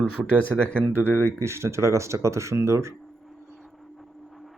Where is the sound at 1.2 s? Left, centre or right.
Right.